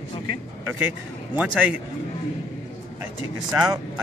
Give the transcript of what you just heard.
Okay. Okay. Once I take this out,